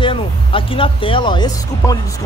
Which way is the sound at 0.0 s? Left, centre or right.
Centre.